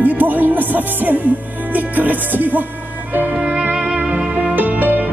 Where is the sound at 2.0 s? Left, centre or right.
Right.